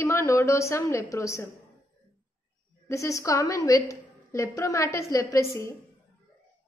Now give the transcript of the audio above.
Nodosum leprosum. This is common with lepromatous leprosy.